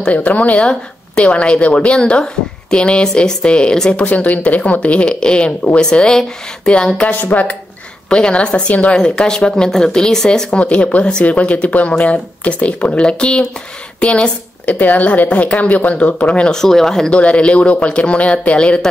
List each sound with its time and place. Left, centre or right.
0.0 s a woman's voice: left
7.1 s a woman's voice: left
8.1 s a woman's voice: centre
10.6 s a woman's voice: left
16.4 s a woman's voice: centre